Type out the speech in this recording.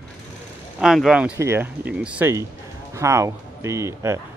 And round here you can see how the